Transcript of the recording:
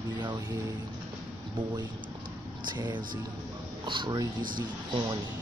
We out here, boy, Tazzy, crazy on it.